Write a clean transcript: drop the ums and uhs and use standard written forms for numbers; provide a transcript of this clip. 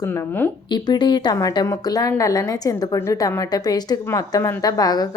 ఇప్పుడు ఈ టమాటా ముక్కలు అండ్ అలానే చింతపండు టమాటా పేస్ట్ మొత్తం అంతా బాగా.